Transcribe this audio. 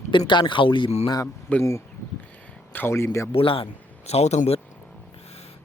เป็นการเข้าริมนะครับเบิ่ง เข้าริมแบบโบราณเสาทั้งเบิด